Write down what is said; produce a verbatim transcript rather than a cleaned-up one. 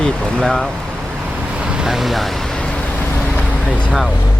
ที่ถมแล้ว แปลงใหญ่ ให้เช่า